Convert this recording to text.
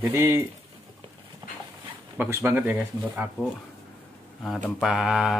Jadi bagus banget ya guys menurut aku, tempat.